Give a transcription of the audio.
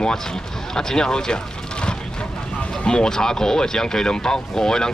麻糍，啊，真正好食。抹茶口味，一人摕两包，五个人。